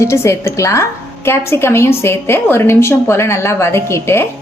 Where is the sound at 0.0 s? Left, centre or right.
Left.